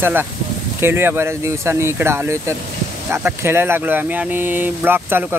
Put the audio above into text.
चला खेळूया, बऱ्याच दिवसांनी इकडं आलोय तर आता खेळायला लागलोय आम्ही आणि ब्लॉग चालू करतो.